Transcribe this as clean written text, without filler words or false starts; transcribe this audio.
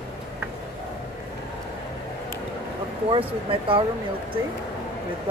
Of course, with my taro milk tea, with